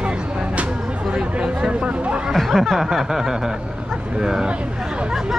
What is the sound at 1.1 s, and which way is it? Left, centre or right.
Speech, centre.